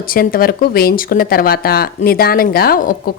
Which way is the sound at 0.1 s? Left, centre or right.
Left.